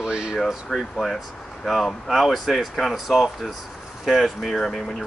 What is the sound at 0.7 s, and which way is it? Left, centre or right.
Speech, centre.